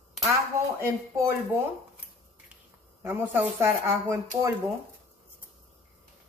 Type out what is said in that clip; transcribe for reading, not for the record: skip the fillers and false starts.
Ajo en polvo. Vamos a usar ajo en polvo.